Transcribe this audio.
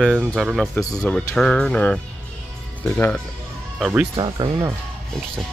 I don't know if this is a return or they got a restock. I don't know. Interesting.